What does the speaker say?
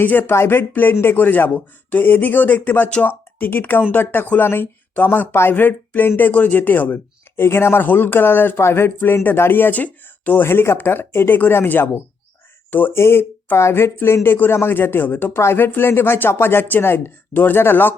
নিজের প্রাইভেট প্লেনটে করে যাব। তো এদিকেও দেখতে পাচ্ছ টিকিট কাউন্টারটা খোলা নেই, তো আমার প্রাইভেট প্লেনটাই করে যেতে হবে। এইখানে আমার হলুদ কালারের প্রাইভেট প্লেনটা দাঁড়িয়ে আছে, তো হেলিকপ্টার এটাই করে আমি যাব। তো এই প্রাইভেট প্লেনটাই করে আমাকে যেতে হবে। তো প্রাইভেট প্লেনটে ভাই চাপা যাচ্ছে না, দরজাটা লক।